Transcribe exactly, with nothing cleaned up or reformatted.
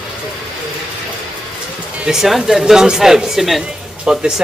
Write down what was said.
The sand that doesn't have cement, but the